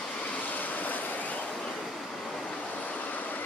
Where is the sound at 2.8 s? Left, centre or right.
Left.